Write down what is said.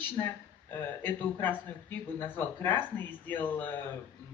Эту Красную книгу назвал красной и сделал.